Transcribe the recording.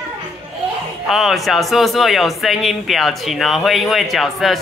哦，小硕硕有声音表情哦，会因为角色。